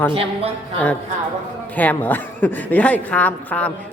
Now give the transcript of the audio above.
แคมวะข่าววะ แคมเหรอ ไม่ใช่คามคาม